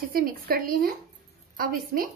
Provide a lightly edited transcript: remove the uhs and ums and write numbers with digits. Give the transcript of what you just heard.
अच्छे से मिक्स कर लिए हैं। अब इसमें